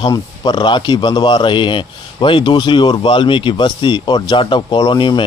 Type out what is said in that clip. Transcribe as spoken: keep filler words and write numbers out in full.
हम पर राखी बंधवा रहे हैं। वहीं दूसरी ओर वाल्मीकि बस्ती और जाटव कॉलोनी में।